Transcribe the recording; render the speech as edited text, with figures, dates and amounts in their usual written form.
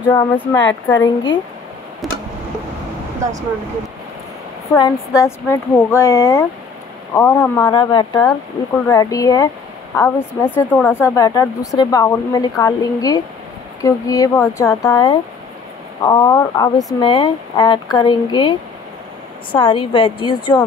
जो हम इसमें ऐड करेंगे। 10 मिनट के। फ्रेंड्स, 10 मिनट हो गए हैं और हमारा बैटर बिल्कुल रेडी है। अब इसमें से थोड़ा सा बैटर दूसरे बाउल में निकाल लेंगे क्योंकि ये बहुत ज़्यादा है। और अब इसमें ऐड करेंगे सारी वेजीज जो।